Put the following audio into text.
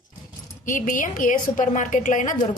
ఈ బియ్యం ఏ సూపర్ మార్కెట్లో అయినా దొరుకుతాయి.